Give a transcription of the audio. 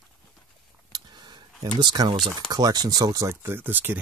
And this kind of was like a collection, so it looks like this kid